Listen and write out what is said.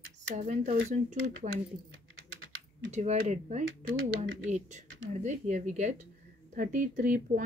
7220 divided by 218 ಮಾಡಿದ್ರೆ here we get 33.